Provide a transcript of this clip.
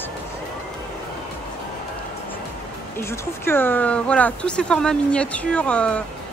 Et je trouve que voilà, tous ces formats miniatures.